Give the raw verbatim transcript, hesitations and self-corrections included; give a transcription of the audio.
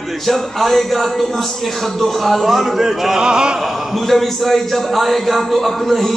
जब आएगा तो उसके खद्दो खाल देखना। दूजा मिसरा, जब आएगा तो अपना ही।